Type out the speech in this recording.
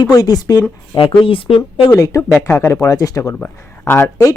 বিপরীত স্পিন, একই স্পিন, এগুলো একটু ব্যাখ্যা আকারে পড়ার চেষ্টা করবা। আর এই।